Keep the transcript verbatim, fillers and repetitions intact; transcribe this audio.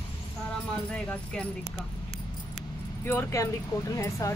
सारा माल रहेगा आज कैमरिक का, pure cambric cotton है सारा।